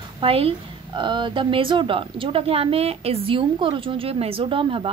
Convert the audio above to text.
While the mesoderm, ଯୋଉଟାକି ଆମେ ଏଜ୍ୟୁମ୍ କରୁଛୁଁ ଯେ ମେଜୋଡର୍ମ ହେବା।